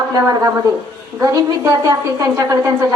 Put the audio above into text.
आपल्या वर्गामध्ये गरीब विद्यार्थी असतील त्यांच्याकडे त्यांचं.